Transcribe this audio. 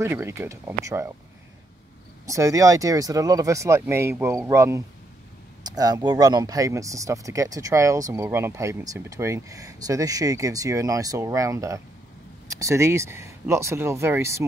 Really, really good on trail. So the idea is that a lot of us, like me, will run on pavements and stuff to get to trails, and we'll run on pavements in between. So this shoe gives you a nice all-rounder. So these lots of little very small